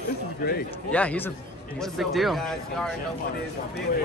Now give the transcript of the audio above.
This is great. Yeah, he's a big deal. Guys, you already know what it is.